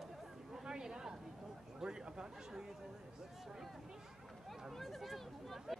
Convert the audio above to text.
How are you? We're about to show you the list.